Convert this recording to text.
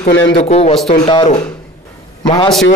కునేందుకు వస్తుంటారు. మహాశివరాత్రి.